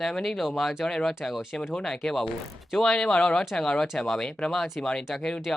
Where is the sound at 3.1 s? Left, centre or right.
Left.